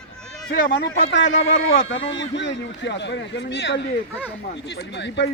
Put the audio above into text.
Сэм, а ну подай на ворота, ну он в игре не участвует, понимаете, она не болеет за команду, понимаете, не болеет.